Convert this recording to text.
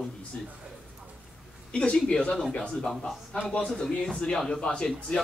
问题是，一个性别有三种表示方法，他们光是整编资料，你就发现，只要。